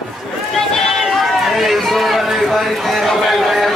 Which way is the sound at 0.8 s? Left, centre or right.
Centre.